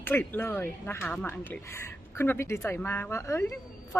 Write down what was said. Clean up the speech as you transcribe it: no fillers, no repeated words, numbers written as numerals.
กฤษเลยนะคะ มาอังกฤษ คุณบ๊อบบี้ดีใจมากว่า เอ้ย